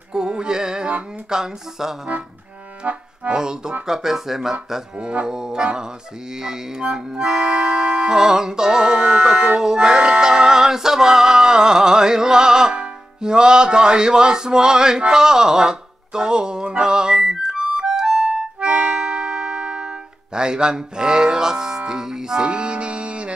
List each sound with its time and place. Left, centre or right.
0.1 s music: centre
2.8 s accordion: right
3.3 s music: centre
4.9 s music: right
16.8 s harmonica: centre
18.3 s music: right
20.3 s speech: right